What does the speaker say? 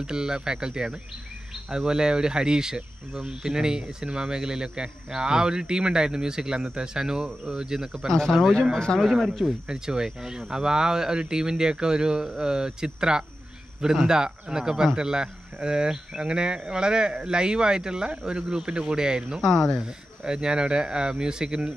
ുള്ള ഫാക്കൽറ്റിയാണ്. അതുപോലെ ഒരു ഹരീഷ്, ഇപ്പം പിന്നണി സിനിമാ മേഖലയിലൊക്കെ ആ ഒരു ടീമുണ്ടായിരുന്നു മ്യൂസിക്കിൽ അന്നത്തെ, സനോജ് എന്നൊക്കെ പറഞ്ഞ. സനോജ് മരിച്ചുപോയി. അപ്പോൾ ആ ഒരു ടീമിന്റെയൊക്കെ ഒരു ചിത്ര, വൃന്ദ എന്നൊക്കെ പറഞ്ഞിട്ടുള്ള അങ്ങനെ വളരെ ലൈവായിട്ടുള്ള ഒരു ഗ്രൂപ്പിന്റെ കൂടെയായിരുന്നു ഞാനവിടെ മ്യൂസിക്കിൽ.